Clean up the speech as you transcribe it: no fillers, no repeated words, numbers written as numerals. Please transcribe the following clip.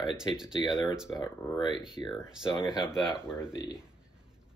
I taped it together. It's about right here. So I'm gonna have that where the